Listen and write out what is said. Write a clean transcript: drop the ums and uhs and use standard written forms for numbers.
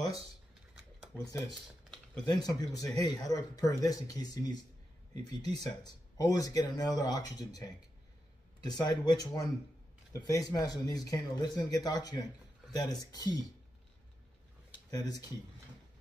Plus with this. But then some people say, hey, how do I prepare this in case he needs, if he desats? Always get another oxygen tank. Decide which one, the face mask or the nasal cannula, let's then get the oxygen tank. But that is key. That is key.